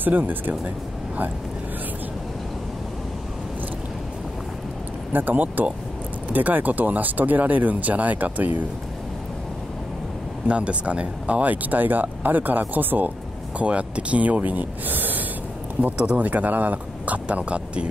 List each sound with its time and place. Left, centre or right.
0.0 s speech: right
5.1 s speech: right
10.5 s speech: right
13.6 s speech: right